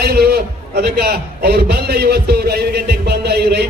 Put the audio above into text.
ಅದಕ್ಕ ಅವ್ರು ಬಂದ ಇವತ್ತು 5 ಗಂಟೆಗೆ ಬಂದ ಈ ರೈತ.